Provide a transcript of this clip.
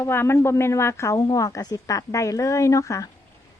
ราะว่ามันบ่แม่นว่าเขางอกก็สิตัดได้เลยเนาะค่ะ